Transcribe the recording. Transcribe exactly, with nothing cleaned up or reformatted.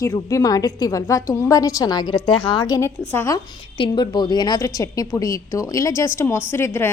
ರುಬ್ಬಿ ಮಾಡಿರ್ತೀವಲ್ವ, ತುಂಬಾ ಚೆನ್ನಾಗಿರುತ್ತೆ. ಹಾಗೆಯೇ ಸಹ ತಿನ್ಬಿಡ್ಬೋದು. ಏನಾದರೂ ಚಟ್ನಿ ಪುಡಿ ಇತ್ತು, ಇಲ್ಲ ಜಸ್ಟ್ ಮೊಸರಿದ್ರೆ.